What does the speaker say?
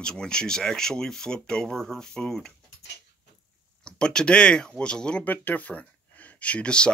When she's actually flipped over her food. But today was a little bit different. She decided.